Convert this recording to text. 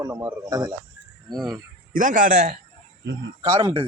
இதான் காடை. காடை முட்டை.